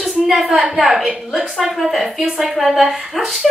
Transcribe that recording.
Just never know. It looks like leather, it feels like leather, and I just feel